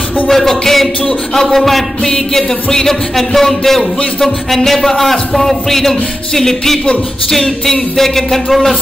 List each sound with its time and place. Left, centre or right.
0.3 s music: centre
2.3 s music: centre